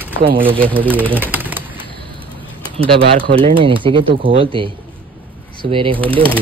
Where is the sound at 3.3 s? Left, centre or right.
Centre.